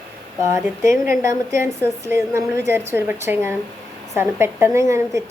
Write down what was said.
അപ്പോൾ ആദ്യത്തെയും രണ്ടാമത്തെയും ആൻസേഴ്സിൽ നമ്മൾ വിചാരിച്ചു ഒരു പക്ഷേ എങ്ങാനും സാറിന് പെട്ടെന്ന് എങ്ങാനും.